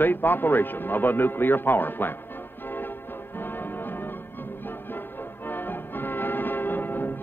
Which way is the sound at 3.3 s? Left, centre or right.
Left.